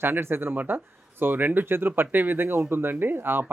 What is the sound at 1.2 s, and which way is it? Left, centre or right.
Speech, right.